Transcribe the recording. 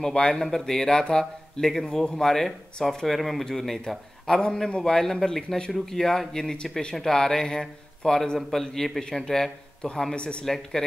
Mobile number दे रहा था, लेकिन वो हमारे सॉफ्टवेयर में मौजूद नहीं था। अब हमने मोबाइल नंबर लिखना शुरू किया, ये नीचे पेशेंट आ रहे हैं, फॉर एग्ज़ाम्पल ये पेशेंट है तो हम इसे सिलेक्ट करें।